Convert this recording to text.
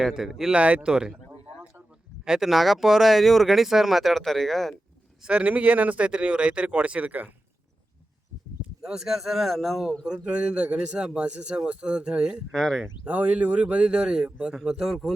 ಹೇಳ್ತಿದ್ದೆ. ಇಲ್ಲ, ಆಯ್ತು ತಗೋರಿ. ಆಯ್ತು ನಾಗಪ್ಪ ಅವರ, ಇವ್ರು ಗಣೇಶ್ ಸರ್ ಮಾತಾಡ್ತಾರೆ ಈಗ. ಸರ್, ನಿಮಗೆ ಏನು ಅನಿಸ್ತೈತ್ರಿ ನೀವು ರೈತರಿಗೆ ಕೊಡಿಸಿದಕ್ಕೆ? ನಮಸ್ಕಾರ ಸರ, ನಾವು ಕುರುಬತಳದಿಂದ ಗಣೇಶ ಬಾಸಿ ಸಾಹೇಬ್ ವಸ್ತದ ಅಂತ ಹೇಳಿ. ಹಾಂ ರೀ. ನಾವು ಇಲ್ಲಿ ಊರಿಗೆ ಬಂದಿದ್ದೇವೆ ರೀ, ಮತ್ತವ್ರ.